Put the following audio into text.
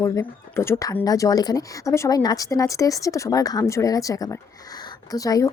পড়বে। প্রচুর ঠান্ডা জল এখানে। তবে সবাই নাচতে নাচতে এসছে তো সবার ঘাম ঝরে গেছে একেবারে। তো যাই হোক।